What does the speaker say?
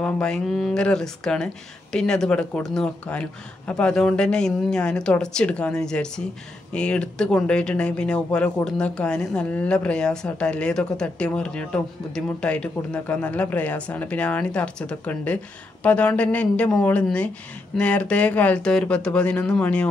ഭയങ്കര റിസ്ക്കാണ് പിന്നെ അത് ഇവിടെ കൊടുന്ന് വെക്കാനും. അപ്പോൾ അതുകൊണ്ട് തന്നെ ഇന്ന് ഞാൻ തുടച്ചെടുക്കാമെന്ന് വിചാരിച്ച്. ഈ എടുത്ത് കൊണ്ടുപോയിട്ടുണ്ടെങ്കിൽ പിന്നെ അതുപോലെ കൊടുന്ന് വെക്കാൻ നല്ല പ്രയാസമാട്ടോ. അല്ലേ ഇതൊക്കെ തട്ടി മറിഞ്ഞിട്ടും ബുദ്ധിമുട്ടായിട്ട് കൊടുന്ന് വെക്കാൻ നല്ല പ്രയാസമാണ്. പിന്നെ ആണി തറച്ചതൊക്കെ ഉണ്ട്. അപ്പോൾ അതുകൊണ്ട് തന്നെ എന്റെ മോളിന്ന് നേരത്തെ കാലത്ത് ഒരു 10-11 മണിയാവും.